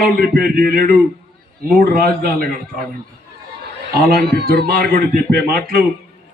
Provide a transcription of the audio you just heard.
Repair చేయలేడు, 3 రాజధానులు కడతాడంట. అలాంటి దుర్మార్గుడు చెప్పే మాటలు.